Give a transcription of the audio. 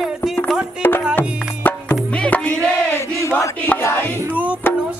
دی ووہٹی آئی، نی ویرے دی ووہٹی آئی۔ روپ نوں۔